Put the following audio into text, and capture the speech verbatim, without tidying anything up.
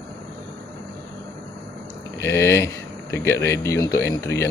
Okay, kita get ready untuk entry yang